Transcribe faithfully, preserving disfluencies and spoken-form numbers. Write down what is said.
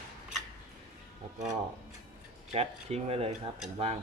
แล้วก็แชททิ้งไว้เลยครับ ผมว่าง